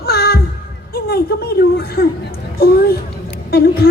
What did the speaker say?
มา ยังไงก็ไม่รู้ค่ะ โอ้ยแต่น้ำค้าง